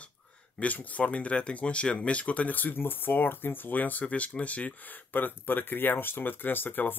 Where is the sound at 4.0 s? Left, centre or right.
Left.